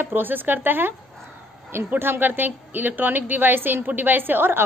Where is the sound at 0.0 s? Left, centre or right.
Right.